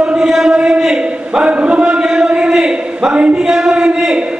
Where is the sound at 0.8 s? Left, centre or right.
Centre.